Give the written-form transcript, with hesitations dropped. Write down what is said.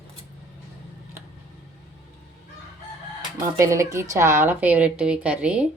మా పిల్లలకి చాలా ఫేవరెట్ ఈ కర్రీ.